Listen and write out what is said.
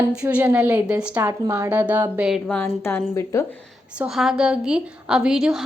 ಕನ್ಫ್ಯೂಷನಲ್ಲೇ ಇದ್ದೆ, ಸ್ಟಾರ್ಟ್ ಮಾಡೋದಾ ಬೇಡವಾ ಅಂತ ಅಂದ್ಬಿಟ್ಟು. ಸೊ ಹಾಗಾಗಿ ಆ ವಿಡಿಯೋ.